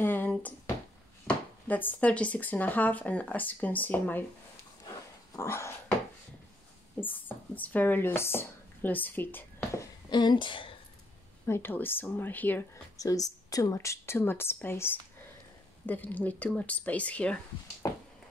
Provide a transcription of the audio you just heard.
And that's 36.5, and as you can see, my it's very loose fit, and my toe is somewhere here, so it's too much space, definitely too much space here.